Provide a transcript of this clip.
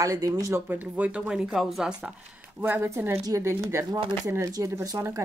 De mijloc pentru voi, tocmai din cauza asta. Voi aveți energie de lider, nu aveți energie de persoană care